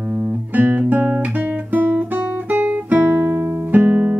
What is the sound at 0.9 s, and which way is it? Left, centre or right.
Guitar, right.